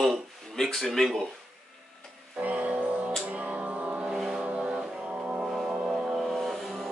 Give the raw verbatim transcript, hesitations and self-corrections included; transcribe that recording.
Mix and mingle.